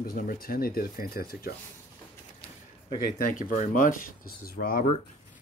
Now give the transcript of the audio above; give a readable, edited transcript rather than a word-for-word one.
Was number 10. They did a fantastic job. Okay, thank you very much. This is Robert.